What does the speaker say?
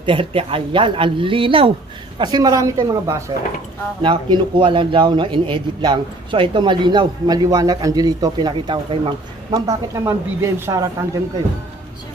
Duterte. Ayan, ang linaw. Kasi marami tayong mga basher na kinukuha lang daw, no, in-edit lang. So ito malinaw, maliwanag, andito, pinakita ko kay ma'am. Ma'am, bakit naman BBM Sara tandem kayo?